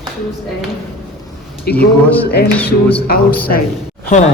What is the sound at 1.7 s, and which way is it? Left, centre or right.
Speech, left.